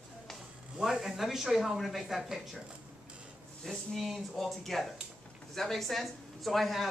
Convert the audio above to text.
What, and let me show you how I'm going to make that picture. This means all together. Does that make sense? So I have